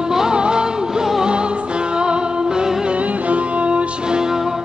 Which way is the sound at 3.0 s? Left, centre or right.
Right.